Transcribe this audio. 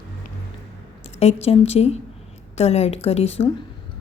1 ચમચી તલ એડ કરીશું.